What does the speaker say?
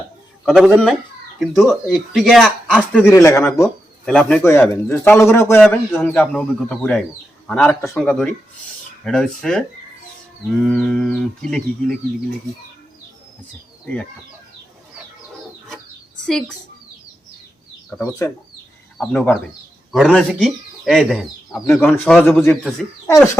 কথা বুঝেন নাই? কিন্তু একটিকে আস্তে ধীরে লেখা রাখবো, তাহলে আপনি কয়ে যাবেন, যে চালু করে কয়ে যাবেন, যখন কি আপনার অভিজ্ঞতা পুরে আইব। মানে আরেকটা সংখ্যা ধরি, এটা হচ্ছে কি লেখি কি লেখি কি লেখি, আচ্ছা এই একটা। 6। কথা বলছেন, আপনিও পারবেন। ঘটনা হচ্ছে কি, এই দেখেন আপনি যখন সহজে বুঝিয়ে দিতেছি।